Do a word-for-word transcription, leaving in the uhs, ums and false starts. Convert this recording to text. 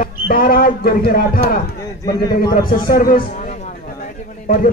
बारह, गोरीखेड़ा अठारह। मनकटिया की तरफ से सर्विस और ये।